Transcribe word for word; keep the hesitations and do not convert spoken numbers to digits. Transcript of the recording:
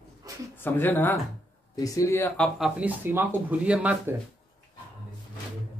समझे ना? तो इसीलिए आप अपनी सीमा को भूलिए मत।